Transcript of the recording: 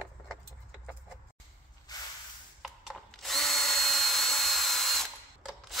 (no speech)